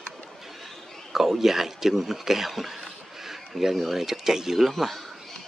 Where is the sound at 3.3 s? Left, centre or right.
Centre.